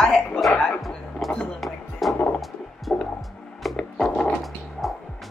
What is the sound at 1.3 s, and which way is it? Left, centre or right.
Music, centre.